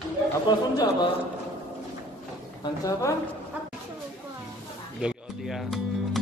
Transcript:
아빠 손 잡아. 안 잡아? 여기 어디야?